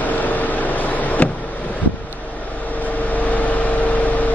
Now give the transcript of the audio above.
(no speech)